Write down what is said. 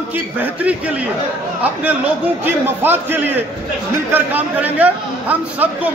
की बेहतरी के लिए, अपने लोगों की मफाद के लिए मिलकर काम करेंगे। हम सबको।